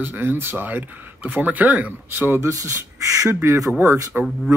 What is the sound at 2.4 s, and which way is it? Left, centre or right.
Speech, right.